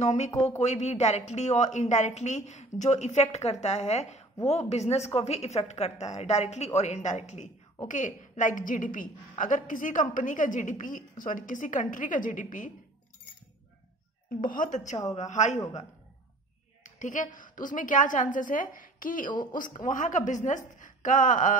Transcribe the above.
Economy को कोई भी डायरेक्टली और इनडायरेक्टली जो इफेक्ट करता है वो बिजनेस को भी इफेक्ट करता है, डायरेक्टली और indirectly. Okay, like GDP, अगर किसी कंपनी का जीडीपी, सॉरी किसी कंट्री का जीडीपी बहुत अच्छा होगा, हाई होगा, ठीक है, तो उसमें क्या चांसेस है कि उस वहाँ का बिजनेस का।